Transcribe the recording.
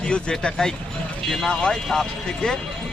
যে টাকায় কেনা হয় তার থেকে।